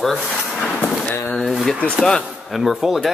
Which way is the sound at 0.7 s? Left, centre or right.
Left.